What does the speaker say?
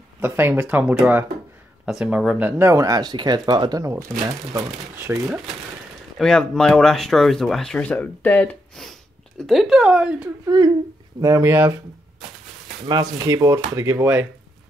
The famous tumble dryer that's in my room that no one actually cares about. I don't know what's in there. I don't want to show you that. And we have my old Astros, the Astros that are dead. They died. Then we have a mouse and keyboard for the giveaway.